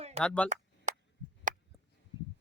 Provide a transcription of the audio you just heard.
Dot ball.